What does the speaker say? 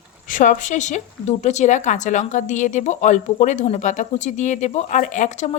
সবশেষে দুটো চেরা কাঁচা লঙ্কা দিয়ে দেব, অল্প করে ধনেপাতা কুচি দিয়ে দেব আর 1 চামচ।